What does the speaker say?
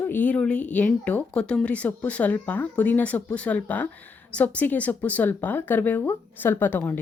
ಈರುಳ್ಳಿ 8, ಕೊತ್ತಂಬರಿ ಸೊಪ್ಪು ಸ್ವಲ್ಪ, ಪುದೀನ ಸೊಪ್ಪು ಸ್ವಲ್ಪ, ಸೊಪ್ಸಿಗೆ ಸೊಪ್ಪು ಸ್ವಲ್ಪ, ಕರಿಬೇವು ಸ್ವಲ್ಪ ತೊಗೊಂಡಿದ್ದೀನಿ.